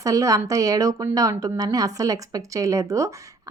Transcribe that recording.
అసలు అంత ఏడవకుండా ఉంటుందని అస్సలు ఎక్స్పెక్ట్ చేయలేదు.